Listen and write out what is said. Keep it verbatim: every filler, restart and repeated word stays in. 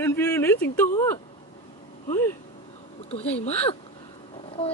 นฟิวเลี้ยงสิงโตอะ เฮ้ย ตัวใหญ่มาก